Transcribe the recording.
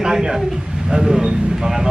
Aduh, mangan.